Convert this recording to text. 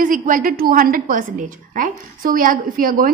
Is equal to 200%, right? So if we are going